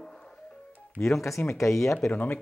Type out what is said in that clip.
¿Vieron? Casi me caía, pero no me